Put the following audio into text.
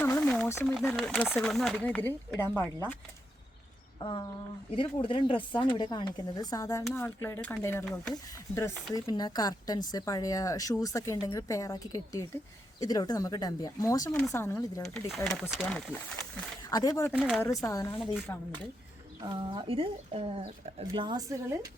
നമ്മൾ മോശം വരുന്ന ഡ്രസ്സുകളൊന്നും അധികം ഇതിൽ ഇടാൻ പാടില്ല. ഇതിൽ കൂടുതലും ഡ്രസ്സാണ് ഇവിടെ കാണിക്കുന്നത്. സാധാരണ ആൾക്കാരുടെ കണ്ടെയ്നറിലോട്ട് ഡ്രസ്സ്, പിന്നെ കർട്ടൻസ്, പഴയ ഷൂസൊക്കെ ഉണ്ടെങ്കിൽ പെയറാക്കി കെട്ടിയിട്ട് ഇതിലോട്ട് നമുക്ക് ഡംപ് ചെയ്യാം. മോശം വന്ന സാധനങ്ങൾ ഇതിലോട്ട് ഡെപ്പോസിറ്റ് ചെയ്യാൻ പറ്റില്ല. അതേപോലെ തന്നെ വേറൊരു സാധനമാണ് ഇത് ഈ കാണുന്നത്. ഇത് ഗ്ലാസ്സുകൾ.